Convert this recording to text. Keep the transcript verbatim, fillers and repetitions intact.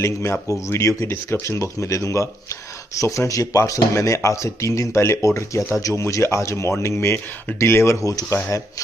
Link मैं आपको video के डिस्क्रिप्शन बॉक्स में दे दूंगा। सो फ्रेंड्स, ये पार्सल मैंने आज से तीन दिन पहले ऑर्डर किया था, जो मुझे आज मॉर्निंग में डिलीवर हो चुका है।